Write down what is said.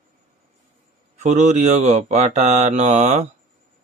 ফুরুরিয়গ পাঠানো।